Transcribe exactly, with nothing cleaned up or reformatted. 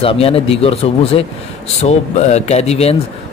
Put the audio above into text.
इंतज़ामिया ने दीगर सूबों से सौ कैदी वैन।